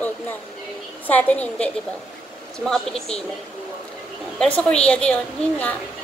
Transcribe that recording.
Old na. Sa atin hindi, di ba? Sa mga Pilipino. Pero sa Korea, gayon, yun nga.